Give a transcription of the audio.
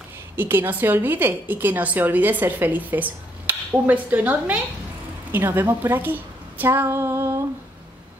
Y que no se olvide, y que no se olvide ser felices. Un besito enorme y nos vemos por aquí. ¡Chao!